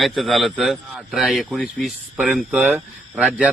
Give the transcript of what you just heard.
झालं तर 18, 19, 20 पर्यंत राज्यात.